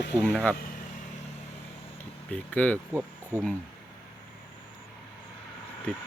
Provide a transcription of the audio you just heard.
คุมนะครับ ติดเบรกเกอร์ควบคุม ติด